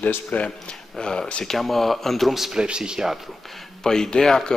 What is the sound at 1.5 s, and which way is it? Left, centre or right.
Speech, centre.